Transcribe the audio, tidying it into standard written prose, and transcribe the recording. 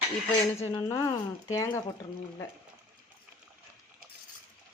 இப்போ என்ன செய்யணும்னா தேங்காய் போட்டுடணும் உள்ள.